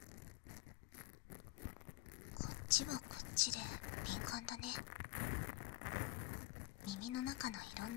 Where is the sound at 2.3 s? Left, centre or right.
Left.